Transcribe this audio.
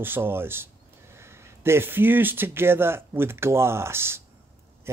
Size. They're fused together with glass.